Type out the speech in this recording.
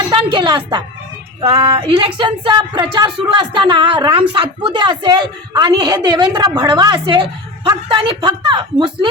मतदान केलं असता. इलेक्शनचा प्रचार सुरू असताना राम सातपुते असेल आणि हे देवेंद्र भडवा असेल, फक्त आणि फक्त मुस्लिम.